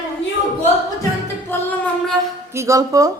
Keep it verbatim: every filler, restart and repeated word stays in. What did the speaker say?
New গল্প জানতে পারলাম আমরা। কি গল্প?